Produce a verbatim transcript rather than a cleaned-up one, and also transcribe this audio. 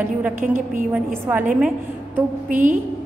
Value रखेंगे P one इस वाले में, तो पी।